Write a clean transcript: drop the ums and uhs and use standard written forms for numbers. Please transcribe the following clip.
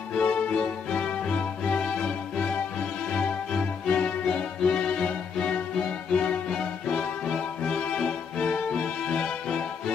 (no speech)